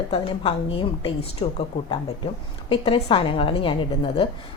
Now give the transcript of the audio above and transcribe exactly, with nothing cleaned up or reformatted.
അതിന് ഭംഗിയും ടേസ്റ്റും ഒക്കെ കൂട്ടാൻ പറ്റും. അപ്പോൾ ഇത്രയും സാധനങ്ങളാണ് ഞാൻ ഇടുന്നത്.